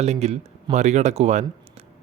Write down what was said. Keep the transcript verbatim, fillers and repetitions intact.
അല്ലെങ്കിൽ മറികടക്കുവാൻ.